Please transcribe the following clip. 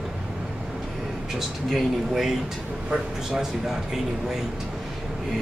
Just gaining weight, precisely that, gaining weight.